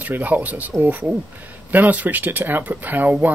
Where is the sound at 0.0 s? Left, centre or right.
Right.